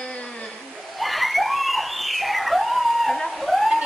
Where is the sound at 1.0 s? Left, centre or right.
Centre.